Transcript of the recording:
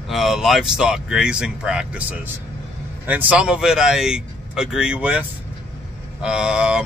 livestock grazing practices. And some of it I agree with.